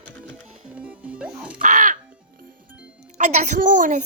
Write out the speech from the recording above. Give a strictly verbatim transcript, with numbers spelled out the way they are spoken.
아! 아, 나 성공을 했어.